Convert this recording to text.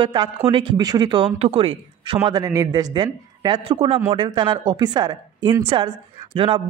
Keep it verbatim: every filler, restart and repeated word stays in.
তাৎক্ষণিক বিষয়টি তদন্ত করে সমাধানের নির্দেশ দেন নেত্রকোনা মডেল থানার officer in charge জনাব।